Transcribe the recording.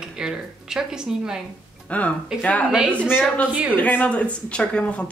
Eerder. Chuck is niet mijn... Oh. Ik vind Nate ja, maar dat is meer is zo cute. omdat iedereen altijd Chuck helemaal.